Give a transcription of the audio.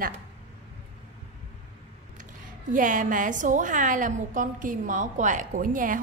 Và mã số 2 là một con kìm mỏ quạ của nhà.